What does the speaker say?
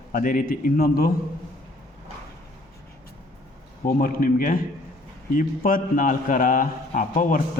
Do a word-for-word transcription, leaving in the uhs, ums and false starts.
ಅದೇ ರೀತಿ ಇನ್ನೊಂದು ಹೋಮ್ವರ್ಕ್ ನಿಮಗೆ, ಇಪ್ಪತ್ನಾಲ್ಕರ ಅಪವರ್ತ.